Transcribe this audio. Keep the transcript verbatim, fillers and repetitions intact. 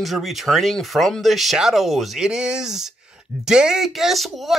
Returning from the shadows. It is day, guess what?